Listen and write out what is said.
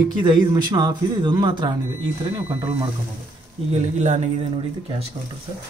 ಮಿಕ್ಕಿದ 5 machine of ಇದೆ, ಇದೊಂದು ಮಾತ್ರ ಆನ್ ಇದೆ. ಈ ಥರ ನೀವು ಕಂಟ್ರೋಲ್ ಮಾಡ್ಕೋಬೋದು. ಈಗ ಇಲ್ಲ ಆನ್ ಇದೆ ನೋಡಿ, ಇದು cash counter sir.